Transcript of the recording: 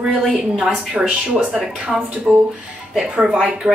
Really nice pair of shorts that are comfortable, that provide great